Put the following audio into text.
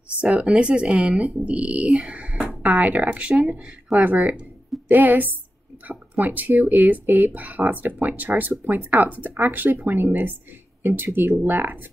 So, and this is in the I direction. However, this 0.2 is a positive point charge, so it points out. So it's actually pointing this into the left.